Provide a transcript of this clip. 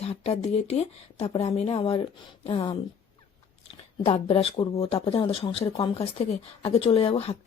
ঝাড়টা দিয়ে টিয়ে তারপরে আমি না আবার দাঁত ব্রাশ করবো। তারপর জানো তো সংসারে কম কাজ থেকে আগে চলে যাবো হাত।